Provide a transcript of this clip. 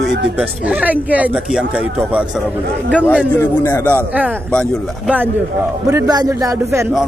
It the best way. After Kiyanka yi toppa ak Sarakule. Waaye Gëm nañ julli bu neex daal. Banjul la. Banjul. Waaw. Bu dul Banjul daal du fenn.